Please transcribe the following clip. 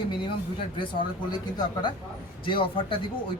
Minimum দুইটা dress order করলে কিন্তু আপনারা যে অফারটা দিব ওই।